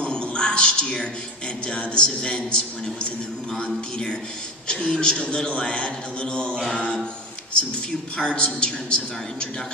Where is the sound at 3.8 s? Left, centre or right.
Left.